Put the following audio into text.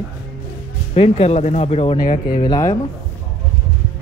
Print කරලා දෙනවා අපිට ඕන එකක් ඒ වෙලාවෙම.